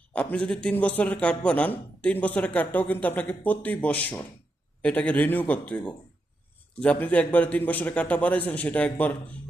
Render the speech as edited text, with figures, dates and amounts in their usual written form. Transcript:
আপনি যদি 3 বছরের কার্ড বানান, 3 বছরের কার্ডটাও কিন্তু আপনাকে প্রতি বছর এটাকে রিনিউ করতে হইব। যে আপনি যে একবারে 3 বছরের কার্ডটা বানাইছেন, সেটা একবার।